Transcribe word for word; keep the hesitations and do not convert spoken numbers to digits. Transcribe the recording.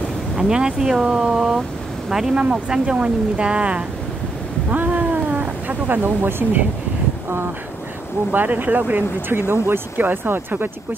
안녕하세요. 마리맘 옥상정원입니다. 와, 파도가 너무 멋있네. 어, 뭐 말을 하려고 그랬는데 저기 너무 멋있게 와서 저거 찍고.